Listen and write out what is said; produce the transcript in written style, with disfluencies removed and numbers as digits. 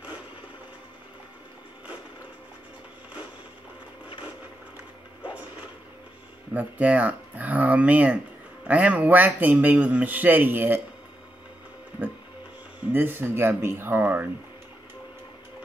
Looked out. Oh man, I haven't whacked anybody with a machete yet. But this has got to be hard.